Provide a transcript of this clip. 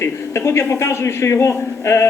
Так от я показую, що його.